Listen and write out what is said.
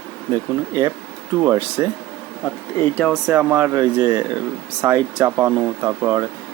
দেখুন F2 আসছে। আর এইটা হচ্ছে আমার ওই যে সাইড চাপানো, তারপর।